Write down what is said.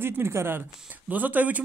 یِتھ پٲٹھۍ کران۔ دوستو، تُہۍ وٕچھِو۔